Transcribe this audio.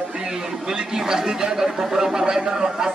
Dimiliki pastinya dari beberapa rider.